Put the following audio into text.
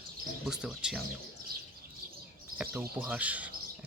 বুঝতে পারছি আমিও। একটা উপহাস।